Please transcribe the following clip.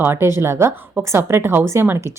Cottage లాగా ఒక separate హౌసే మనకి.